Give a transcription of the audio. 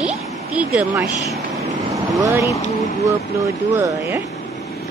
3 Mac 2022 ya.